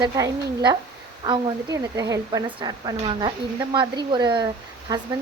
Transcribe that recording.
டைமிங்கில் அவங்க வந்துட்டு எனக்கு ஹெல்ப் பண்ண ஸ்டார்ட் பண்ணுவாங்க. இந்த மாதிரி ஒரு ஹஸ்பண்ட்.